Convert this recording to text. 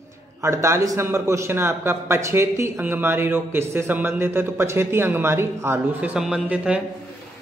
48 number question है आपका, पछेती अंगमारी रोग किससे संबंधित है? तो पछेती अंगमारी आलू से संबंधित है।